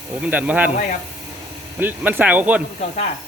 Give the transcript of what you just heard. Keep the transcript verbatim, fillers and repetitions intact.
โอ้มันดันมาทัน ไว้ครับ มันมันสายกว่าคน เขาซ่า